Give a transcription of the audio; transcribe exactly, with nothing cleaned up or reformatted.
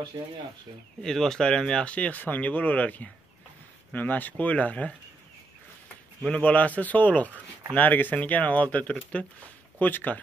Boshi ham yaxshi. E'tiboshlari ham yaxshi, ehsonga bo'laverar ekan. Mana mana shu qo'ylari. Buni bolasi sovliq. Narigisiniki ana oldida turibdi, qo'chqor.